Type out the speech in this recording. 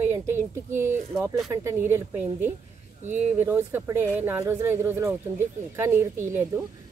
అంటే ఇంటికి లోపల కంటే నీరు వెళ్ళిపోయింది. ఈ రోజుకప్పుడే 4 రోజులు 5 రోజులు అవుతుంది, ఇంకా నీరు తీయలేదు.